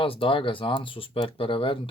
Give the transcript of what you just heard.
Дагаз, Ансус, Перт перевернутий.